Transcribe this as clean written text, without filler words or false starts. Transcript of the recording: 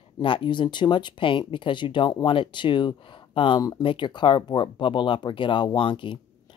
Not using too much paint because you don't want it to make your cardboard bubble up or get all wonky.